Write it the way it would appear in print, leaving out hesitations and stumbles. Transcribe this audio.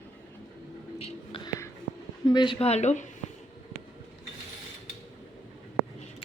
বেশ ভালো।